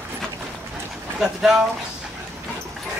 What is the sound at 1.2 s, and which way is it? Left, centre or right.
Speech, centre.